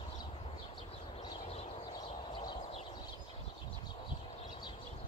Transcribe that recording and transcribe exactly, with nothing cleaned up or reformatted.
(no speech)